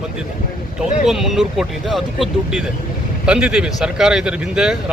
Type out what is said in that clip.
ಬಂದಿದೆ. ಟೌನ್ಗೂ ಒಂದು 300 ಕೋಟಿ ಇದೆ, ಅದಕ್ಕೂ ದುಡ್ಡಿದೆ, ತಂದಿದ್ದೀವಿ. ಸರ್ಕಾರ ಇದರ ಹಿಂದೆ.